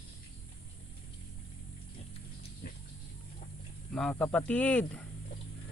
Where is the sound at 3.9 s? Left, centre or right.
Centre.